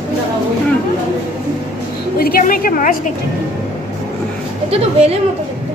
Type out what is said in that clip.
ওইদিকে আমি একটা মাছ দেখি, এটা তো বেলের মতো দেখতে।